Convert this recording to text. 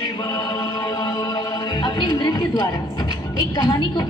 अपने नृत्य द्वारा एक कहानी को।